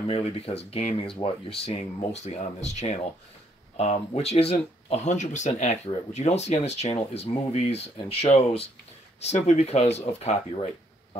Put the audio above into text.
Merely because gaming is what you're seeing mostly on this channel, which isn't 100% accurate. What you don't see on this channel is movies and shows simply because of copyright.